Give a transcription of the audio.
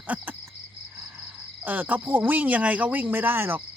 เขาพูดวิ่งยังไงก็วิ่งไม่ได้หรอก